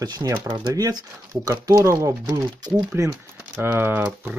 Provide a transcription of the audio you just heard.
Точнее, продавец, у которого был куплен.